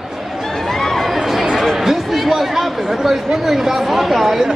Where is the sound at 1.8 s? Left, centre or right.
Centre.